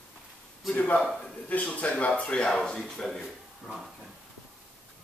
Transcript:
We do about, this will take about 3 hours each venue. Right, okay.